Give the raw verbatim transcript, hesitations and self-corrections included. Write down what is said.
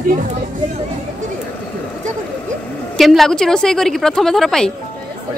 କେମିତି ଲାଗୁଛି ରୋଷେଇ କରିକି ପ୍ରଥମ ଥର ପାଇଁ?